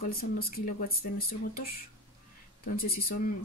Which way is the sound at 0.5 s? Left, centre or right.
Left.